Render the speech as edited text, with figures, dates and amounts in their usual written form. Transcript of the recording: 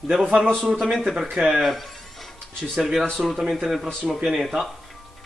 Devo farlo assolutamente perché ci servirà assolutamente nel prossimo pianeta.